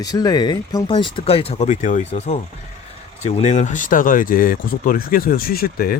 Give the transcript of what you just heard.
실내에 평판 시트까지 작업이 되어 있어서 이제 운행을 하시다가 이제 고속도로 휴게소에서 쉬실 때.